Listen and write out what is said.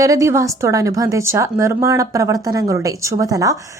പുനരധിവാസത്തോടനുബന്ധിച്ച നിർമ്മാണ പ്രവർത്തനങ്ങളുടെ ചുമതല.